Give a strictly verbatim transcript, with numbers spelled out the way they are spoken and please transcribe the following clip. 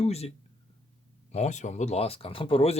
Ось вам, будь ласка, на порозі.